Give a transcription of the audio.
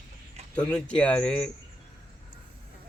96.